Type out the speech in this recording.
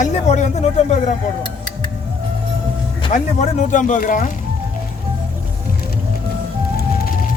மல்லி பொடி வந்து 150 கிராம் போடுறோம். மல்லி பொடி 150 கிராம்.